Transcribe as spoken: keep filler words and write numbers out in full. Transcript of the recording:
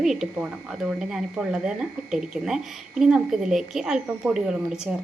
വീട്ടിൽ പോകണം. അതുകൊണ്ട് ഞാനിപ്പോൾ ഉള്ളതാണ് ഇട്ടിരിക്കുന്നത്. ഇനി നമുക്കിതിലേക്ക് അല്പം പൊടികളും കൂടി ചേർത്ത്.